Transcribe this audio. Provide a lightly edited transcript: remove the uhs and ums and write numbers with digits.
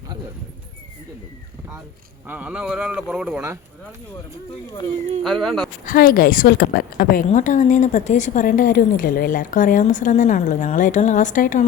ആ, എന്നാ ഒരാളുടെ പുറകോട്ട് പോണേ. അത് വേണ്ട. Hi guys, welcome back. അപ്പോൾ എങ്ങോട്ടാണ് വന്നതെന്ന് പ്രത്യേകിച്ച് പറയേണ്ട കാര്യമൊന്നുമില്ലല്ലോ, എല്ലാവർക്കും അറിയാവുന്ന സ്ഥലം തന്നെയാണല്ലോ. ഞങ്ങൾ ഏറ്റവും ലാസ്റ്റായിട്ടാണ്.